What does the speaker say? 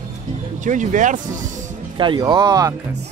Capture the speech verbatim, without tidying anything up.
E tinham diversos cariocas.